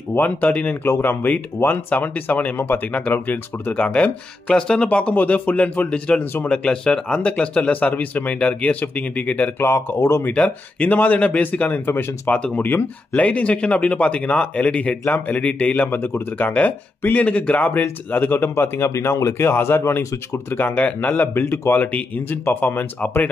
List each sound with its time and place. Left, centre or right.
0.1 s speech: left
0.8 s speech: left
1.6 s speech: left
5.9 s speech: centre
9.6 s speech: left
10.3 s speech: left
12.6 s speech: left
13.3 s speech: left
18.9 s speech: left
20.5 s speech: left